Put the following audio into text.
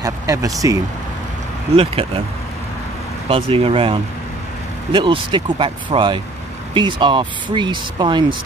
Have ever seen. Look at them buzzing around. Little stickleback fry. These are three-spine